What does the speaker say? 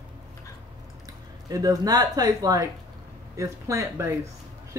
It does not taste like it's plant-based.